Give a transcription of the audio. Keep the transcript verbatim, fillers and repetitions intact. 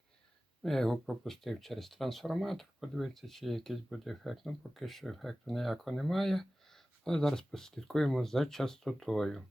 Ну, я його пропустив через трансформатор, подивитися, чи якийсь буде ефект. Ну, поки що ефекту ніякого немає. Але зараз послідкуємо за частотою.